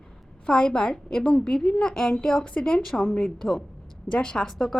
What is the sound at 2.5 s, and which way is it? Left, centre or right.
Speech, left.